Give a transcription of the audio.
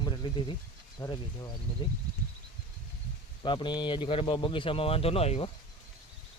લીધી હતી, ભરે ગઈ દવા બધી. તો આપણી હજુ ખરે બગીચામાં વાંધો ન આવ્યો.